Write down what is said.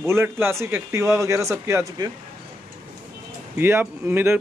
Bullet, classic, Activa वगैरह सबके आ चुके हैं। ये आप मिरर।